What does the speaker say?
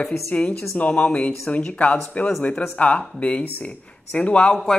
Coeficientes normalmente são indicados pelas letras A, B e C, sendo A o